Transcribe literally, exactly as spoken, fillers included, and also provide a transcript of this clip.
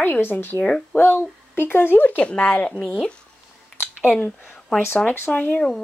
Mario isn't here? Well, because he would get mad at me. And why Sonic's not here?